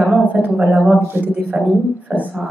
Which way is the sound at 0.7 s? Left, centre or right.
Centre.